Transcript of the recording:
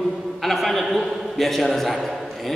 Anafanya tu biashara zake.